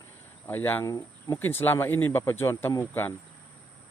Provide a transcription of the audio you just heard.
Yang mungkin selama ini Bapak John temukan.